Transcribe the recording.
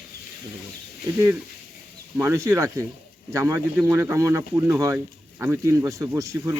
এদের মানুষই রাখে যে আমার যদি মনে কামনা পূর্ণ হয়, আমি 3 বছর বড়শি।